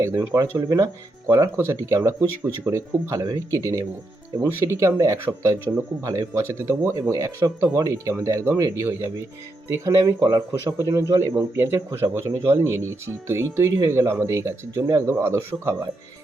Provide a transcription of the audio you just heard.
একদমই করা চলবে না। কলার খোসাটিকে আমরা কুচি কুচি করে খুব ভালোভাবে কেটে নেব এবং সেটিকে আমরা এক সপ্তাহের জন্য খুব ভালোভাবে পচাতে দেবো এবং এক সপ্তাহ পর এটি আমাদের একদম রেডি হয়ে যাবে। তো এখানে আমি কলার খোসা পচানো জল এবং পেঁয়াজের খোসা পচানো জল নিয়ে নিয়েছি। তো এই তৈরি হয়ে গেল আমাদের এই গাছের জন্য একদম আদর্শ খাবার।